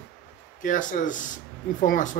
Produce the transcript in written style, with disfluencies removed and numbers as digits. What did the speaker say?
Que essas informações.